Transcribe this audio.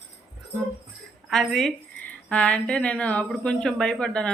అది అంటే నేను అప్పుడు కొంచెం భయపడ్డాను.